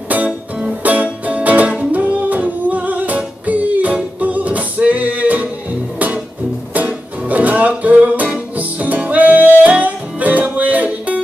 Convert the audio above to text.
I know what people say about girls who wear their way.